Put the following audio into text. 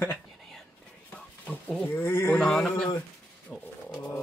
Yan na yan. There you go. Oh, nahanap niya. Oo.